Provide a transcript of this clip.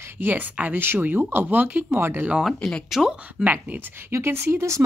Yes, I will show you a working model on electromagnets. You can see this